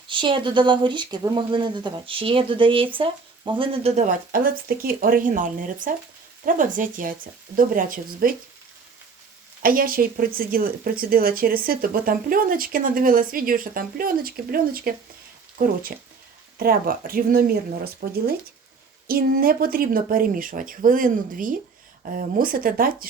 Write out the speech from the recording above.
Ще я додала горішки, ви могли не додавати. Ще я додаю яйце, могли не додавати. Але це такий оригінальний рецепт. Треба взяти яйця, добряче взбити. А я ще й процідила через сито, бо там плёночки, надивилась відео, що там плёночки, плёночки. Коротше, треба рівномірно розподілити і не потрібно перемішувати. Хвилину-дві мусите дати.